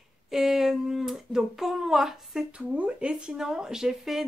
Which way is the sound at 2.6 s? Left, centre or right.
Right.